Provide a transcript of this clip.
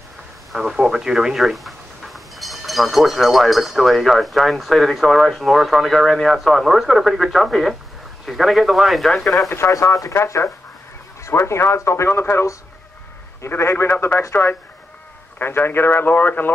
Over forfeit due to injury. An unfortunate way, but still there you go. Jane seated acceleration, Laura trying to go around the outside. Laura's got a pretty good jump here. She's going to get the lane. Jane's going to have to chase hard to catch her. She's working hard, stomping on the pedals. Into the headwind up the back straight. Can Jane get around Laura? Can Laura